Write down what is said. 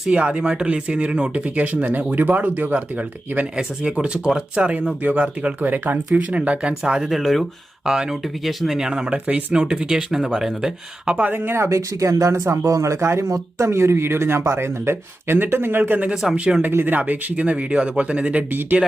ആദ്യമായിട്ട് റിലീസ് ചെയ്യുന്ന ഒരു നോട്ടിഫിക്കേഷൻ തന്നെ ഒരുപാട് ഉദ്യോഗാർത്ഥികൾക്ക്, ഈവൻ SSCയെ കുറിച്ച് കുറച്ചറിയുന്ന ഉദ്യോഗാർത്ഥികൾക്ക് വരെ കൺഫ്യൂഷൻ ഉണ്ടാക്കാൻ സാധ്യതയുള്ളൊരു നോട്ടിഫിക്കേഷൻ തന്നെയാണ് നമ്മുടെ ഫേസ് നോട്ടിഫിക്കേഷൻ എന്ന് പറയുന്നത്. അപ്പോൾ അതെങ്ങനെ അപേക്ഷിക്കുക, എന്താണ് സംഭവങ്ങൾ, കാര്യം മൊത്തം ഈ ഒരു വീഡിയോയിൽ ഞാൻ പറയുന്നുണ്ട്. എന്നിട്ട് നിങ്ങൾക്ക് എന്തെങ്കിലും സംശയം ഉണ്ടെങ്കിൽ ഇതിനെ അപേക്ഷിക്കുന്ന വീഡിയോ, അതുപോലെ തന്നെ ഇതിന്റെ ഡീറ്റെയിൽ.